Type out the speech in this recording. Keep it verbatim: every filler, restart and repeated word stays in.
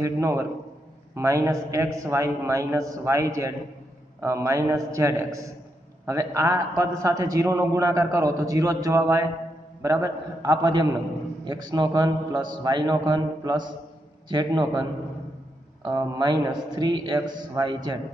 ઝેડનો વર્ગ minus x y minus y z minus z x. હવે આ પદ સાથે જીરોનો ગુણાકાર કરો તો જીરો જ જવાબ આવે, બરાબર? આ પદ એમનો, એક્સનો ઘન પ્લસ વાયનો ઘન પ્લસ ઝેડનો ઘન minus three x y z.